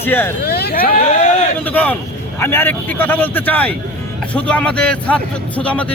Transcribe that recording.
বন্ধুগণ, আমি আরেকটি কথা বলতে চাই। শুধু আমাদের ছাত্র, শুধু আমাদের।